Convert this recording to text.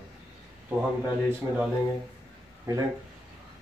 तो हम पहले इसमें डालेंगे मिल्क।